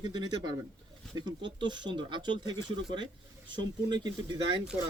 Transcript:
কিন্তু নিতে পারবেন। দেখুন কত সুন্দর, আঁচল থেকে শুরু করে সম্পূর্ণ কিন্তু ডিজাইন করা।